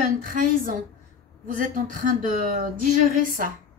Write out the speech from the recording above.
Une trahison. Vous êtes en train de digérer ça.